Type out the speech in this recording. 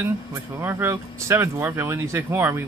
Wishful Merfolk, 7 dwarves, I only need 6 more. I mean,